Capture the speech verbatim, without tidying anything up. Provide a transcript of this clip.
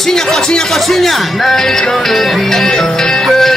Coxinha, coxinha, coxinha.